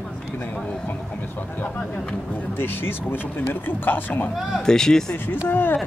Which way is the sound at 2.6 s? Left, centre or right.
Left.